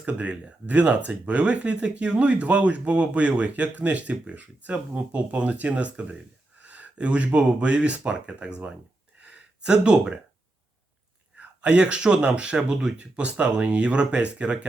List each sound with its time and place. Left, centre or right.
0.0 s speech: right
9.2 s gasp: centre
11.3 s speech: right